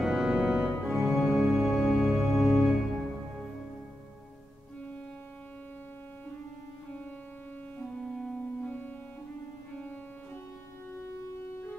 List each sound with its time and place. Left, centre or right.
0.0 s organ: centre
0.7 s organ: centre
1.7 s music: centre
7.8 s music: centre